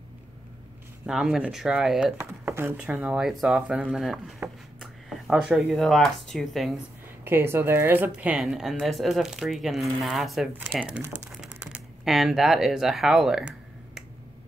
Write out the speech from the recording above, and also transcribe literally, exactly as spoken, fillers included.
Now I'm gonna try it. I'm gonna turn the lights off in a minute. I'll show you the last two things. Okay, so there is a pin, and this is a freaking massive pin. And that is a howler.